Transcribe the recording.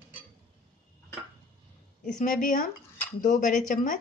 इसमें भी हम 2 बड़े चम्मच।